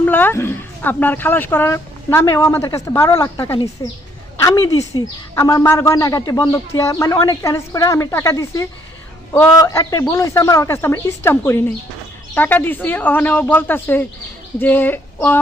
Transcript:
মামলা আপনার খালাস করার নামে ও আমাদের কাছে 12 লাখ টাকা নিছে। আমি দিছি, আমার মার গয়নাগাটি বন্ধক থিয়া, মানে অনেক ম্যানেজ করে আমি টাকা দিছি। ও একটাই ভুল হয়েছে আমার, ওর কাছে আমরা স্টাম্প করি নাই, টাকা দিছি। ওখানে ও বলতাছে যে ও।